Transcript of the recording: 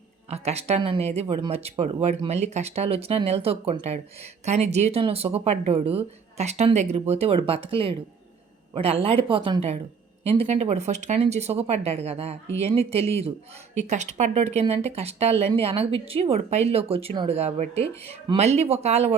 ఆ కష్టాన్ని అనేది వాడు మర్చిపోడు. వాడికి మళ్ళీ కష్టాలు వచ్చినా నిలదొక్కుంటాడు. కానీ జీవితంలో సుఖపడ్డోడు కష్టం దగ్గరికి పోతే వాడు బతకలేడు, వాడు అల్లాడిపోతుంటాడు. ఎందుకంటే వాడు ఫస్ట్ కాడి నుంచి సుఖపడ్డాడు కదా, ఇవన్నీ తెలియదు. ఈ కష్టపడ్డోడికి ఏంటంటే కష్టాలన్నీ అనగబిచ్చి వాడు పైల్లోకి వచ్చినోడు కాబట్టి మళ్ళీ ఒకవేళ.